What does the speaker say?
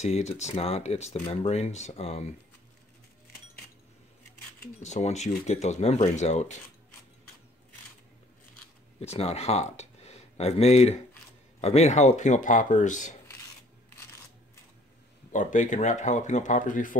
Seeds, it's not, it's the membranes. So once you get those membranes out, it's not hot. I've made jalapeno poppers or bacon wrapped jalapeno poppers before.